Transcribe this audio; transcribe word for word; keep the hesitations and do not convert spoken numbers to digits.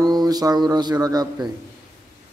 Sahur sira kabeh.